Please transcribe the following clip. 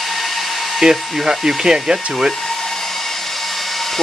If you can't get to it,